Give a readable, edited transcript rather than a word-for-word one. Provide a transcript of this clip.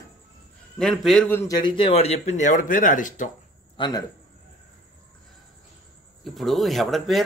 నేను పేరు గురించి అడిగితే వాడు చెప్పింది ఎవడి పేరు ఆడిష్టం అన్నాడు. ఇప్పుడు ఎవడి పేరు